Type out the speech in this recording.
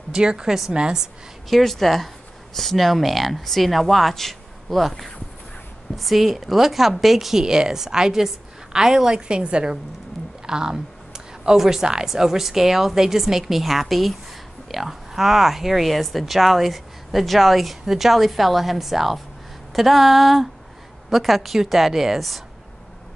Dear Christmas. Here's the snowman. See, now watch. Look. See, look how big he is. I like things that are oversized, overscale. They just make me happy. Yeah. Ah, here he is, the jolly fella himself. Ta-da! Look how cute that is.